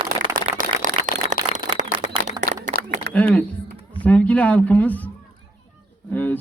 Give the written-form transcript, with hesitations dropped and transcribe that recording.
Evet, sevgili halkımız.